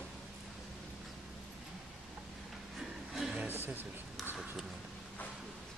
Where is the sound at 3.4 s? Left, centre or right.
Right.